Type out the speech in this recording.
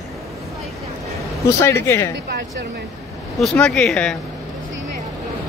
उस साइड के है डिपार्चर में, उसमें के है? उसी में।